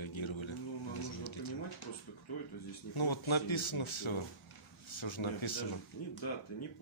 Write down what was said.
Реагировали. Ну, нам нужно понимать просто, кто это здесь. Не Ну вот написано все. Все же написано. Ни даты, ни.